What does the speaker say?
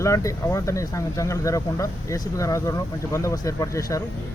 ఎలాంటి అవాంతనీయ సంఘటనలు జరగకుండా ఏసీపీ గారి ఆధ్వర్యంలో మంచి బందోబస్తు ఏర్పాటు చేశారు.